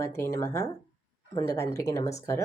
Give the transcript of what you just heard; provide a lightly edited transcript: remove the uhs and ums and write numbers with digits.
మాత్రే నమః. ముందుగా అందరికీ నమస్కారం.